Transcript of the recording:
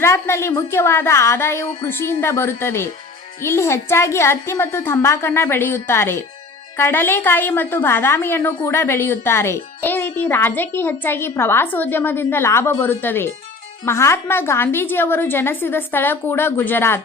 ಗುಜರಾತ್ನಲ್ಲಿ ಮುಖ್ಯವಾದ ಆದಾಯವು ಕೃಷಿಯಿಂದ ಬರುತ್ತದೆ. ಇಲ್ಲಿ ಹೆಚ್ಚಾಗಿ ಹತ್ತಿ ಮತ್ತು ತಂಬಾಕನ್ನ ಬೆಳೆಯುತ್ತಾರೆ. ಕಡಲೆಕಾಯಿ ಮತ್ತು ಬಾದಾಮಿಯನ್ನು ಕೂಡ ಬೆಳೆಯುತ್ತಾರೆ. ಅದೇ ರೀತಿ ರಾಜ್ಯಕ್ಕೆ ಹೆಚ್ಚಾಗಿ ಪ್ರವಾಸೋದ್ಯಮದಿಂದ ಲಾಭ ಬರುತ್ತದೆ. ಮಹಾತ್ಮ ಗಾಂಧೀಜಿಯವರು ಜನಿಸಿದ ಸ್ಥಳ ಕೂಡ ಗುಜರಾತ್.